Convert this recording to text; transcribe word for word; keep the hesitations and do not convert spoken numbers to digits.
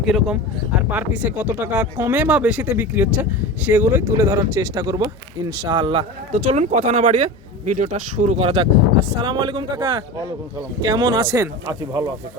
কীরকম আর পার পিসে কত টাকা কমে বা বেশিতে বিক্রি হচ্ছে সেগুলোই তুলে ধরার চেষ্টা করব ইনশাআল্লাহ। তো চলুন কথা না বাড়িয়ে ভিডিওটা শুরু করা যাক। আসসালামু আলাইকুম কাকা, কেমন আছেন? আছি, ভালো আছি।